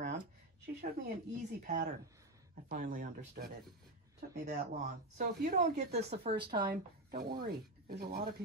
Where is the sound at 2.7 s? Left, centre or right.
Right.